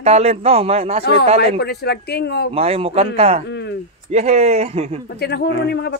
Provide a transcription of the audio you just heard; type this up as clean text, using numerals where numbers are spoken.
Talent no, naa sila talent. May po ni sila tingog. Maayo mo kanta. Yehe. Matinahuro ni mga.